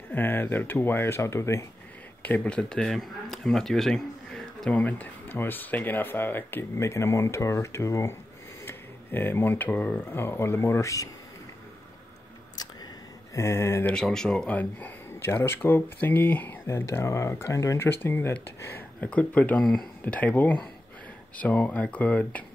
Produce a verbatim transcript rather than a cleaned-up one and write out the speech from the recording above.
Uh, there are two wires out of the cables that uh, I'm not using at the moment. I was thinking of uh, making a monitor to uh, monitor uh, all the motors. And there's also a gyroscope thingy that are uh, kind of interesting that I could put on the table, so I could.